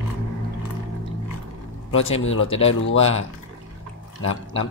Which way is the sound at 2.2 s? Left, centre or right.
Left.